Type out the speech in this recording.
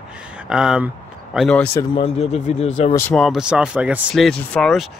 I know I said in one of the other videos they were small but soft. I got slated for it.